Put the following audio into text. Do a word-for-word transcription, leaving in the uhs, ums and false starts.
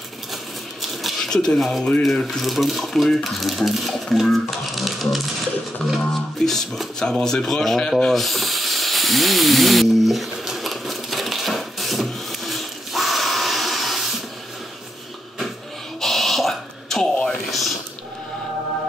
Je suis tout énervé, là, puis je veux pas me couper. Je veux pas me couper. Et c'est bon, ça avance proche, hein? Mmh. Hot Toys!